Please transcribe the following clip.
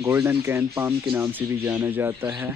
Golden can palm के नाम से भी जाना जाता है।